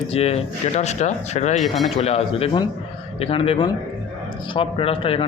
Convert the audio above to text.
যে স্ট্যাটাসটা সেটাই এখানে চলে আসবে। দেখুন, এখানে দেখুন, সব স্ট্যাটাসটা এখানে।